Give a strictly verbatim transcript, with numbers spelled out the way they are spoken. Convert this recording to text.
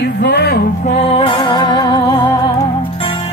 Vovó.